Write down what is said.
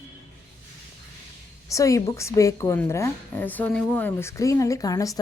So ಈ books ಬೇಕು ಅಂದರೆ, ಸೊ ನೀವು ಸ್ಕ್ರೀನಲ್ಲಿ ಕಾಣಿಸ್ತಾ.